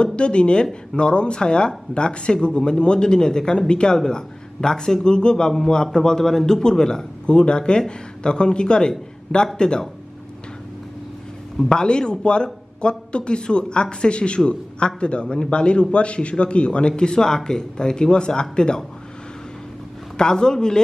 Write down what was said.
মধ্যদিনের নরম ছায়া ডাকছে ঘুঘু, মানে মধ্যদিনের যেখানে বিকালবেলা ডাকছে ঘুঘু, বা আপনি বলতে পারেন দুপুরবেলা ঘুঘু ডাকে, তখন কি করে? ডাকতে দাও। বালির উপর কত কিছু আঁকছে শিশু, আঁকতে দাও, মানে বালির উপর শিশুরা কি অনেক কিছু আঁকে, তাই কি বলছে? আঁকতে দাও। কাজল বিলে।